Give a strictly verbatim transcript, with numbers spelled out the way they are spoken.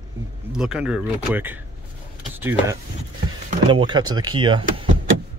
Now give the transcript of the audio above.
Look under it real quick. Let's do that. And then we'll cut to the Kia.